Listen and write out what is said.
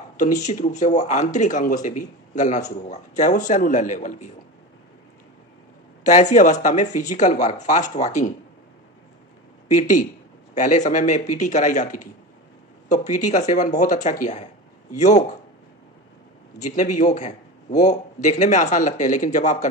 तो निश्चित रूप से वो आंतरिक अंगों से भी गलना शुरू होगा, चाहे वो सेलुलर लेवल भी हो। तो ऐसी अवस्था में physical work, fast walking, PT, पहले समय में पीटी कराई जाती थी, तो पीटी का सेवन बहुत अच्छा किया है। योग, जितने भी योग हैं वो देखने में आसान लगते हैं, लेकिन जब आप